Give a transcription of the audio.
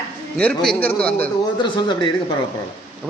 நெருப்பு எங்கேருந்து வந்தது? ஒருத்தர் சொல்றது அப்படியே இருங்க, பரவாயில்ல பரவாயில்ல.